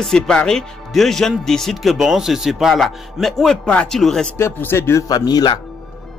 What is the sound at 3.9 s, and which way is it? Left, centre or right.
Speech, centre.